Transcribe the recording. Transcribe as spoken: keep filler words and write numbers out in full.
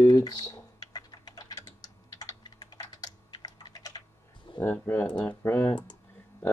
Dudes. Left, right, left, right.